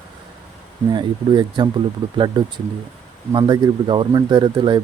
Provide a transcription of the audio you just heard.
ఇప్పుడు ఎగ్జాంపుల్, ఇప్పుడు ఫ్లడ్ వచ్చింది మన దగ్గర. ఇప్పుడు గవర్నమెంట్ దగ్గర అయితే.